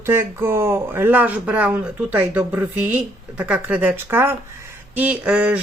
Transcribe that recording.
Tego Lash Brown tutaj do brwi, taka kredeczka i